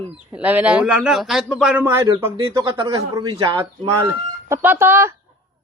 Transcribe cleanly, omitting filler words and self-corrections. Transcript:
Labi na. Ulam na, kahit pa paano mga idol, pag dito ka talaga sa probinsya at mahal. Tapat ah.